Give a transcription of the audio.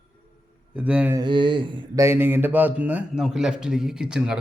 ഇത് ഈ ഡൈനിങ്ങിന്റെ ഭാഗത്തുനിന്ന് നമുക്ക് ലെഫ്റ്റിലേക്ക് കിച്ചൺ.